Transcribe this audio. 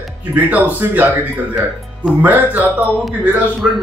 कि बेटा उससे भी आगे निकल जाए। तो मैं चाहता हूं कि मेरा स्टूडेंट।